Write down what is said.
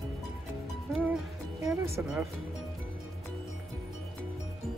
Yeah, that's enough.